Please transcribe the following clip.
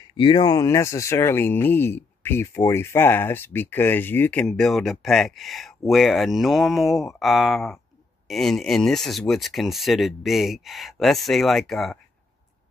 You don't necessarily need P45s because you can build a pack where a normal, and this is what's considered big, let's say like a